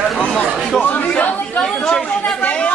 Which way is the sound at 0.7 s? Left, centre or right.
Left.